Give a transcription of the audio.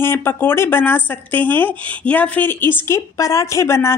हैं, पकोड़े बना सकते हैं या फिर इसके पराठे बना।